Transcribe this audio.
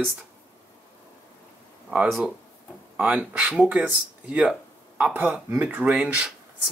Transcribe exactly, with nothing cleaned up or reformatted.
Ist. Also ein schmuckes hier Upper Mid-Range.